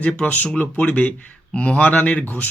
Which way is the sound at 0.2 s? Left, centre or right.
Left.